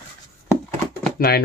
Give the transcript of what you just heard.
9